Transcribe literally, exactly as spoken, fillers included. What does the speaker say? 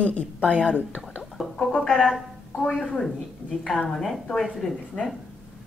いっぱいあるってこと。ここからこういうふうに時間をね、投影するんですね。